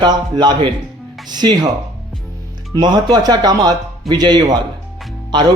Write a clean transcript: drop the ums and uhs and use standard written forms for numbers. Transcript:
लाभेल. सिंह, महत्त्वाच्या कामात विजयी व्हाल.